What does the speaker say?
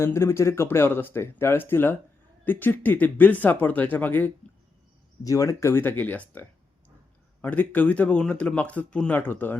नंदिनी बिचारी कपडे आवरत असते, त्यावेळेस तिला ती चिठ्ठी, ते बिल सापडतं, याच्या मागे जीवाने कविता केली असते आणि ती कविता बघून ना तिला मागचं पुन्हा आठवतं.